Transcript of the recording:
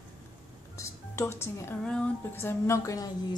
Just dotting it around because I'm not going to use